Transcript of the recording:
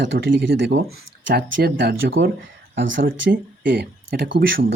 ছাত্রটি লিখেছে দেখো, চার্চের দার্যকর, আনসার হচ্ছে এ। এটা খুবই সুন্দর।